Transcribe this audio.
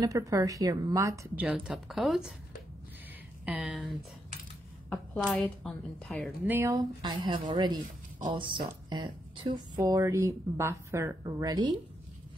I'm gonna prepare here matte gel top coat and apply it on entire nail. I have already also a 240 buffer ready.